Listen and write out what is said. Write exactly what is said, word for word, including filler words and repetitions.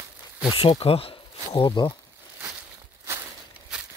Посока входа.